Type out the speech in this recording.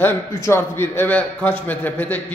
Hem 3 artı 1 eve kaç metre petek